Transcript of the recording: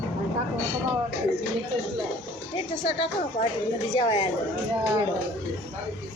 टाकू नको बाबा. स्टेटसला टाकू नको, हॉटेलमध्ये जेवाय आलं.